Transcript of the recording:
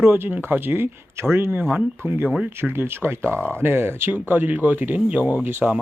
늘어진 가지의 절묘한 풍경을 즐길 수가 있다. 네, 지금까지 읽어드린 영어 기사.